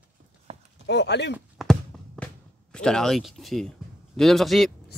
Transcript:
Oh, allume. Putain, l'arrêt qui te fait. Deuxième sortie.